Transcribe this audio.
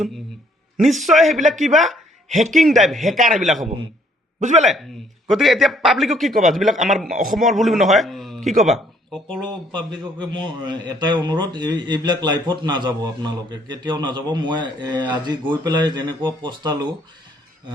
নিশ্চয় সেইবিলাক কিবা hacking type, hacker এইবিলাক হ'ব, বুজি পালে? গতিকে এতিয়া পাব্লিকক কি ক'বা, যিবিলাক আমাৰ অসমৰ বুলি নহয়, কি ক'বা? সকলো পাব্লিককে মোৰ এটাই অনুৰোধ, এইবিলাক লাইফত নাযাব আপোনালোকে, কেতিয়াও নাযাব। মই আজি গৈ পেলাই যেনেকুৱা পস্তালোঁ।